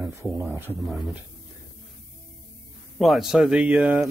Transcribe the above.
Don't fall out at the moment. Right, so the